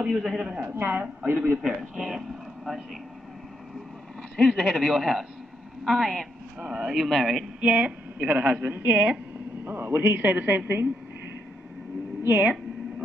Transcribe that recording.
Of you is the head of a house? No. Oh, you live with your parents, do you? Yes. I see. Who's the head of your house? I am. Oh, are you married? Yes. You've had a husband? Yes. Oh, would he say the same thing? Yes.